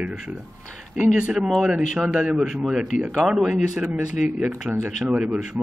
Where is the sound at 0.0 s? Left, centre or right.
Centre.